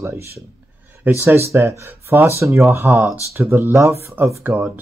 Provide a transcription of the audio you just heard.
It says there, fasten your hearts to the love of God.